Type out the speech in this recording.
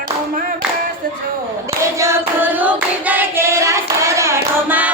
ચરણોમાં વાસજો. દેજો ગુરુ ગિરધર કેરા શરણોમાં.